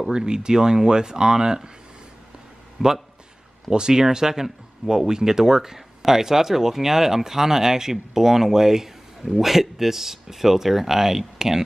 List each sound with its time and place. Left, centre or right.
0.1 s speech: right
2.8 s speech: centre